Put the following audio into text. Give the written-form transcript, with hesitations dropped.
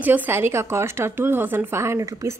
जो साड़ी का कॉस्ट है 2500 रुपीज़।